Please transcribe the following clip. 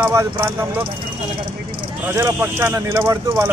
ప్రాంతంలో ప్రజల పక్షాన నిలబడుతూ వాళ్ళ